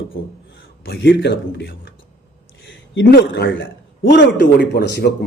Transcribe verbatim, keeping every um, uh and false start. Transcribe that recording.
இருக்கும், பகீர் கிளப்ப முடியாமல் இருக்கும். இன்னொரு நாளில் ஊரை விட்டு ஓடி போன சிவகுமார்.